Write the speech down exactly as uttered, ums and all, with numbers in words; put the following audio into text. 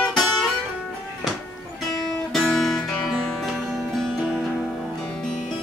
(no speech)